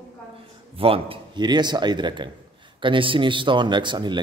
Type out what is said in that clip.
Want hierdie is 'n uitdrukking. Kan jy sien hier staan niks aan die